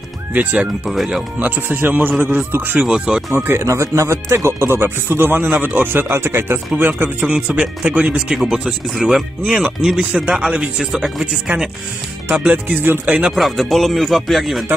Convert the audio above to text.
Wiecie, jakbym powiedział. Znaczy w sensie może tego, że jest tu krzywo coś. Okej, nawet tego, o dobra, przesudowany nawet odszedł, ale czekaj, teraz spróbuję na przykład wyciągnąć sobie tego niebieskiego, bo coś zryłem. Nie no, niby się da, ale widzicie, jest to jak wyciskanie tabletki z wyjątku. Ej, naprawdę, bolą mnie już łapy jak nie wiem.